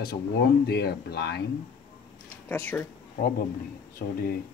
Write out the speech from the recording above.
As a worm, they are blind. That's true. Probably. So they.